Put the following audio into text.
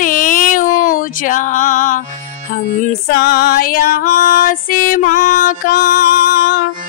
ऊंचा हमसाया से माँ का।